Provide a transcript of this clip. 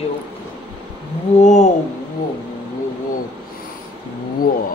Whoa, whoa, whoa, whoa, whoa.